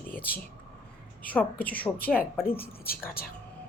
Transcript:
দিয়েছি। সব কিছু সবজি একবারই দিয়ে দিয়েছি কাঁচা।